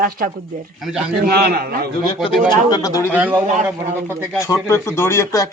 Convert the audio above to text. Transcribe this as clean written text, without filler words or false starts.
রাজ ঠাকুরদের। আমি জাহাঙ্গীর দড়ি একটা দেখি, ছোট্ট একটা দড়ি দেখি। বাবু, আমরা বন দপ্তর থেকে আসছি। ছোট্ট একটু দড়ি একটা।